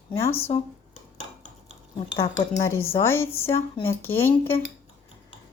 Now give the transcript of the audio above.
М'ясо отак от нарізається, м'якеньке.